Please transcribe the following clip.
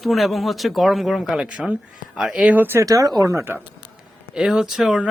নতুন এবং হচ্ছে গরম গরম কালেকশন। আর এই হচ্ছে এটার ওড়নাটা, এই হচ্ছে ওড়না।